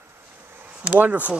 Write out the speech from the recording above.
Wonderful.